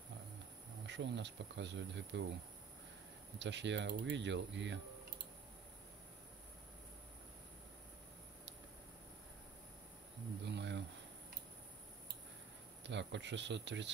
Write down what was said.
А что у нас показывает ГПУ? Это ж я увидел и думаю. Так, от 630.